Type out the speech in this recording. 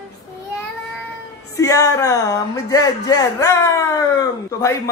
सिया राम जय जय राम। तो भाई।